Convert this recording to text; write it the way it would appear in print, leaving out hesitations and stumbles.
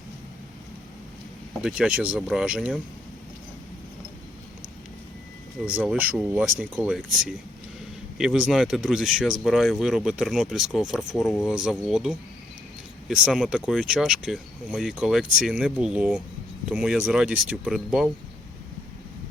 Дитяче зображення. Залишу у власній колекції. І ви знаєте, друзі, що я збираю вироби Тернопільського фарфорового заводу. І саме такої чашки у моїй колекції не було, тому я з радістю придбав.